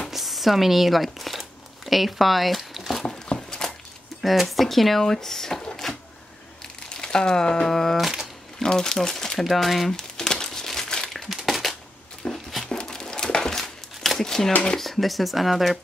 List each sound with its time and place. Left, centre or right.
0.1 s speech: centre
3.3 s a sound: centre
4.2 s speech: centre
5.8 s a sound: centre
6.9 s crumpling: centre
7.6 s speech: centre
8.6 s speech: left
8.9 s speech: centre
9.9 s crumpling: centre
11.4 s a sound: centre
12.2 s a sound: left
12.8 s crumpling: centre
14.8 s speech: centre